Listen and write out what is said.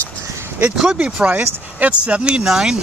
It could be priced at $79.99.